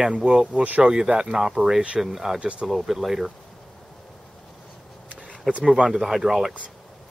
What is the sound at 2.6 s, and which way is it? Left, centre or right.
Speech, centre.